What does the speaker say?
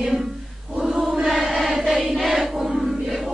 خذوا ما آتيناكم.